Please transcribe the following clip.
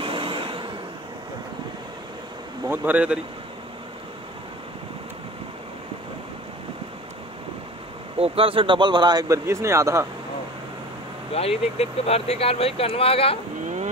बहुत भरे है दरी। ओकर से डबल भरा है एक बार गिस नहीं आधा। गाड़ी देख देख के भरते कार भाई कनवा का।